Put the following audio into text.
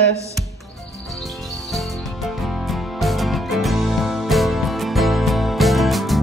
Les.